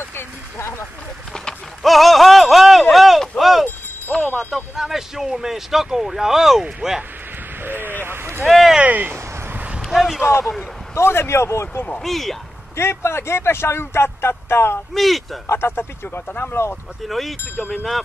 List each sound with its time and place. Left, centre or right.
0.0 s a sound: left
1.8 s a sound: centre
4.1 s speech: centre
7.6 s a sound: right
8.5 s speech: centre
8.8 s speech: right
9.8 s a sound: centre
11.0 s speech: left
12.0 s speech: centre
12.7 s speech: left
15.0 s speech: centre
15.4 s speech: left
17.1 s speech: centre